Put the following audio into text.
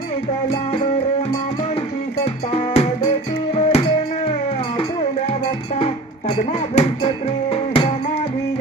तलावर मामांची सत्ता देती वचन आपुल्या भक्ता पद्मापूर क्षेत्री समाधी.